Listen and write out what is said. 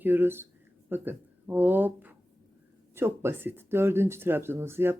Çekiyoruz. Bakın hop, çok basit. Dördüncü trabzanımızı yaptık.